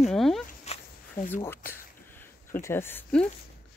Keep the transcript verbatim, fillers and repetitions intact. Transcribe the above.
Ne? Versucht zu testen.